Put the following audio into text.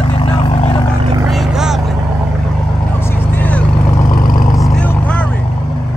Did not forget about the Green Goblin. You know, she's still purring.